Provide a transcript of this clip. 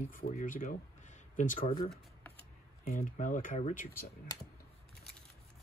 4 years ago. Vince Carter and Malachi Richardson.